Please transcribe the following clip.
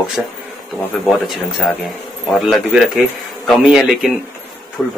Box है, तो वहाँ पे बहुत अच्छे ढंग से आ गए हैं और लग भी रखे, कमी है लेकिन फुल।